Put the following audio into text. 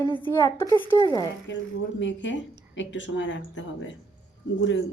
জিনিস দিয়ে এত টেস্টি হয়ে যায়। নারকেল গুড় মেখে একটু সময় রাখতে হবে গুড়ে।